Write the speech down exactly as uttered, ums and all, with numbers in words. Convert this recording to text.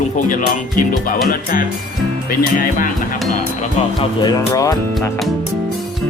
ลุงพงษ์จะลองชิมดูก่อนว่ารสชาติเป็นยังไงบ้างนะครับอ่าแล้วก็ข้าวสวยร้อนๆนะครับ